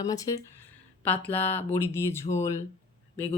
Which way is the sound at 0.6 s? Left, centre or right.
Centre.